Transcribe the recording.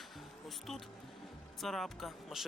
Ось тут царапка. Машина.